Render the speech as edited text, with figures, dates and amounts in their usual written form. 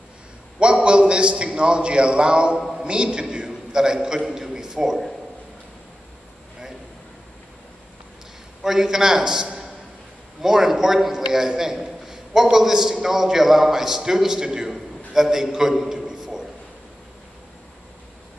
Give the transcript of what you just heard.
What will this technology allow me to do that I couldn't do before? Right? Or you can ask, more importantly, I think, what will this technology allow my students to do that they couldn't do before?